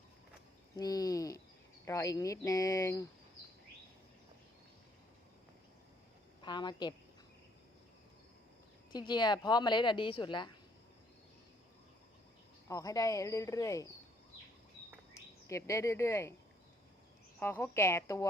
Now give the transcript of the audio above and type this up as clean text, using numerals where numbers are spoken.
นี่ รออีกนิดนึง พามาเก็บ จริงๆอะเพาะเมล็ดอะดีสุดละ ออกให้ได้เรื่อยๆ เก็บได้เรื่อยๆ พอเขาแก่ตัว